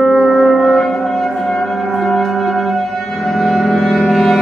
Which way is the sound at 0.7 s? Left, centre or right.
Centre.